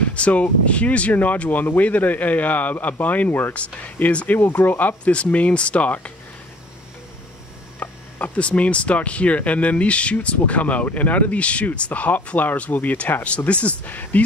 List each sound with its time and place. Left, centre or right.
0.1 s speech: left
4.3 s speech: left
4.6 s speech: left
5.1 s speech: left
7.8 s speech: left
13.1 s speech: left
13.5 s speech: left
13.8 s speech: left